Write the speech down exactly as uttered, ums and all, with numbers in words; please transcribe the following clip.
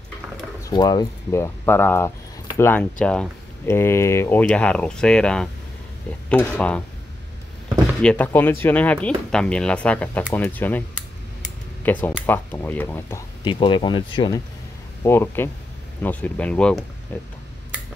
Suave, vea, para plancha, eh, ollas arroceras, estufa. Y estas conexiones aquí también las saca, estas conexiones que son Faston, oyeron, estos tipos de conexiones, porque no sirven luego. Esto.